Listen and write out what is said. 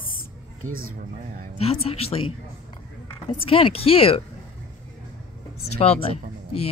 Gazes where my eye went. That's actually, that's kind of cute. It's 12.